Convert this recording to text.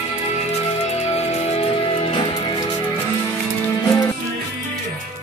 (no speech)